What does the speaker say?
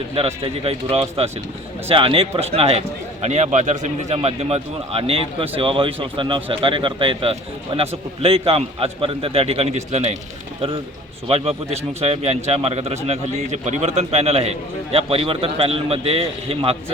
तिथल्या रस्त्याची काही दुरावस्था असेल, असे अनेक प्रश्न आहेत. आणि या बाजार समितीच्या माध्यमातून अनेक सेवाभावी संस्थांना सहकार्य करता येतं, पण असं कुठलंही काम आजपर्यंत त्या ठिकाणी दिसलं नाही. तर सुभाषबापू देशमुख साहेब यांच्या मार्गदर्शनाखाली जे परिवर्तन पॅनल आहे, या परिवर्तन पॅनलमध्ये हे मागचं.